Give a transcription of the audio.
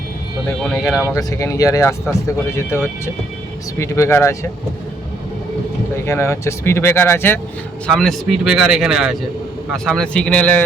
তো দেখুন, এখানে আমাকে সেকেন্ড গিয়ারে আস্তে আস্তে করে যেতে হচ্ছে, স্পিড ব্রেকার আছে। তো এখানে হচ্ছে স্পিড ব্রেকার আছে, সামনে স্পিড ব্রেকার এখানে আছে, আর সামনে সিগন্যালে।